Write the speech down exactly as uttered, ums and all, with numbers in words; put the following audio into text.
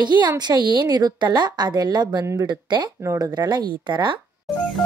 ಕಹಿ ಅಂಶ ಏನಿರುತ್ತಲ್ಲ ಅದೆಲ್ಲ ಬಂದ್ಬಿಡುತ್ತೆ. ನೋಡಿದ್ರಲ್ಲ ಈ ಥರ.